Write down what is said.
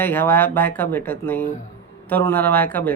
ह्या वयात बायका भेटत नाही, तरुणाला बायका भेटत.